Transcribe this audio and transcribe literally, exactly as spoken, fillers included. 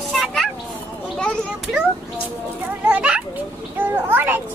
সাদা, এটা হলো ব্লু, এটা হলো রেড, এটা হলো অরেঞ্জ।